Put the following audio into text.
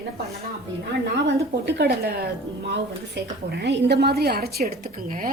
என்ன பண்ணலாம் அப்படின்னா, நான் வந்து பொட்டுக்கடலை மாவு வந்து சேர்க்க போகிறேன். இந்த மாதிரி அரைச்சி எடுத்துக்கோங்க.